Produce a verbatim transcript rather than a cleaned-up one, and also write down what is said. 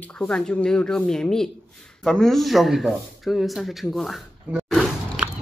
口感就没有这个绵密。咱们是小味道，终于算是成功了。